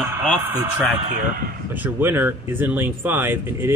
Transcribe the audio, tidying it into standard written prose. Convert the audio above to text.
Off the track here, but your winner is in lane 5, and it